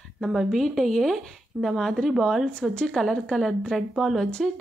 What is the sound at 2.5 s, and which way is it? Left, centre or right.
Speech, centre.